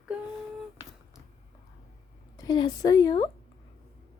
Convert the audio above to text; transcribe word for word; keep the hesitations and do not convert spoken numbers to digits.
잘 잤어요?